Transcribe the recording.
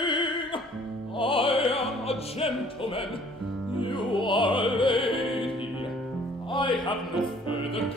I am a gentleman, you are a lady. I have no further